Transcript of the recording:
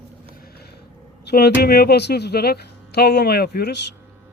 Sonra düğmeye basılı tutarak tavlama yapıyoruz.